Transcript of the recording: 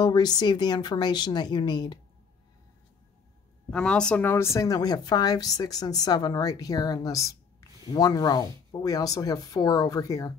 Receive the information that you need. I'm also noticing that we have 5, 6, and 7 right here in this one row, but we also have 4 over here.